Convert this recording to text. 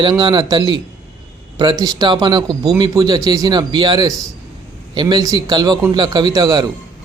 తెలంగాణ తల్లి ప్రతిష్టాపనకు భూమి పూజ చేసిన బీఆర్ఎస్ ఎమ్మెల్సీ కల్వకుంట్ల కవిత గారు.